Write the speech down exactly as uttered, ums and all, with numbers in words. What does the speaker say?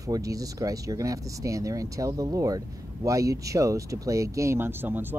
Before Jesus Christ, you're gonna have to stand there and tell the Lord why you chose to play a game on someone's life.